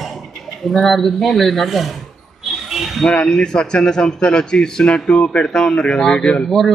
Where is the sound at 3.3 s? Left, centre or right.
Centre.